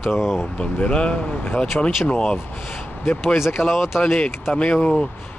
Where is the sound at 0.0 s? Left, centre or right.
Centre.